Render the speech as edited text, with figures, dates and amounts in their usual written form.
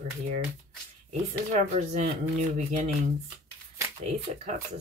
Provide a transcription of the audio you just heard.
Here. Aces represent new beginnings. The Ace of Cups is